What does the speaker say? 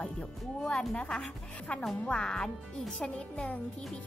ๆเดี๋ยวอ้วนนะคะ ขนมหวานอีกชนิดหนึ่งที่พี่